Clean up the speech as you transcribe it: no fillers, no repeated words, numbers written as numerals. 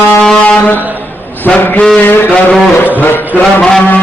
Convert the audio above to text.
సర్గేతరోర్ధ్వక్రమా.